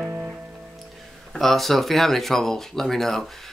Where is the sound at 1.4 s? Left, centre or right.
Centre.